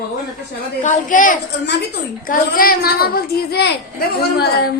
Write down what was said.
কালকে মামা বলছি যে।